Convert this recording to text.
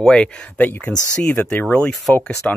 Way that you can see that they really focused on.